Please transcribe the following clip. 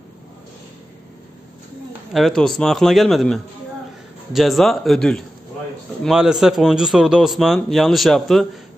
Evet Osman, aklına gelmedi mi? Yok. Ceza ödül. Maalesef 10. soruda Osman yanlış yaptı.